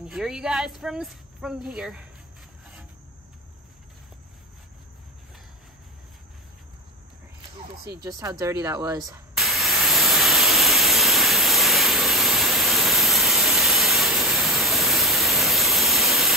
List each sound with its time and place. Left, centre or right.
0.0 s speech: centre
8.0 s speech: centre
9.3 s a sound: centre